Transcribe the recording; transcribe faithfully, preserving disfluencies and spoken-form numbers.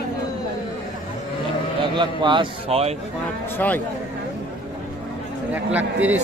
এক লাখ পাঁচ ছয়। পাঁচ ছয়, এক লাখ তিরিশ।